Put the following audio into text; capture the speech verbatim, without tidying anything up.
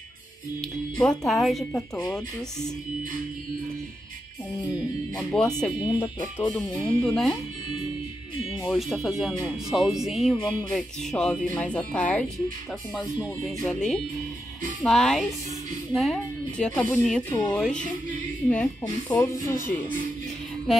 Boa tarde para todos. Um, uma boa segunda para todo mundo, né? Hoje tá fazendo um solzinho, vamos ver que chove mais à tarde. Tá com umas nuvens ali, mas, né, o dia tá bonito hoje, né, como todos os dias, né?